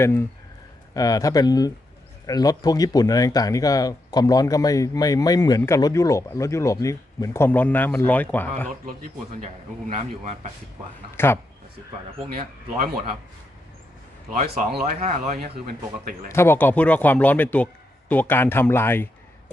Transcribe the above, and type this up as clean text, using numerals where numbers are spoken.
เป็น ถ้าเป็น รถพวกญี่ปุ่นอะไรต่างๆ นี่ก็ความร้อนก็ไม่เหมือนกับรถยุโรปอะรถยุโรปนี่เหมือนความร้อนน้ำมัน100กว่า ก็ ป่ะ รถญี่ปุ่นส่วนใหญ่อุณหภูมิน้ำอยู่ประมาณ80 กว่าเนาะ ครับ 80 กว่าแต่พวกเนี้ย100หมดครับ102 105 100เงี้ยคือเป็นปกติเลย ถ้าบกพูดว่าความร้อนเป็นตัวการทำลาย